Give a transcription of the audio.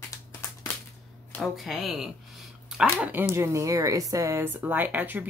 Okay. I have engineer. It says light attribute.